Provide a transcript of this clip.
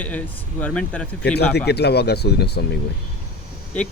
Government તરફથી ફ્રીમાં. કેટલાથી કેટલા વાગ્યા સુધીનો સમય હોય? એક.